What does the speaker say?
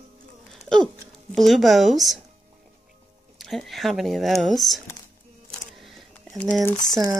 Ooh, blue bows. I didn't have any of those. And then some.